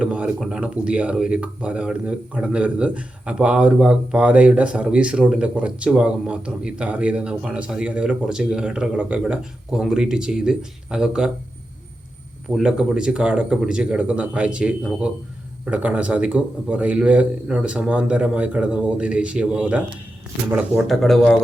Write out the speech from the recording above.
മാറിക്കൊണ്ടാണ് പുതിയ 6 വരി പാത കടന്നു വരുന്നത്. അപ്പോൾ ആ ഒരു പാതയുടെ സർവീസ് റോഡിന്റെ കുറച്ച് ഭാഗം മാത്രം ഈ ടാർ ചെയ്ത് നമുക്ക് കാണാൻ സാധിക്കും. അതേപോലെ കുറച്ച് ഗേഡറുകളൊക്കെ ഇവിടെ കോൺക്രീറ്റ് ചെയ്ത് അതൊക്കെ പുല്ലൊക്കെ പിടിച്ച് കാടൊക്കെ പിടിച്ച് കിടക്കുന്ന കാഴ്ച നമുക്ക് ഇവിടെ കാണാൻ സാധിക്കും. അപ്പോൾ റെയിൽവേനോട് സമാന്തരമായി കടന്നു പോകുന്ന ഈ ദേശീയപാത നമ്മളെ കോട്ടക്കടവ് ഭാഗത്ത്.